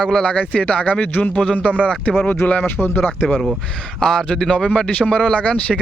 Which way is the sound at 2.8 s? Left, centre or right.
Left.